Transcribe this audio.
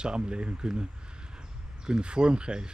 Samenleving kunnen vormgeven.